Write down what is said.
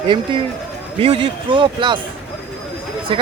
MT music pro plus.